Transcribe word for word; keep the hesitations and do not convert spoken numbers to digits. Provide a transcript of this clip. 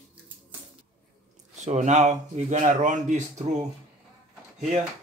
So now we're gonna run this through here.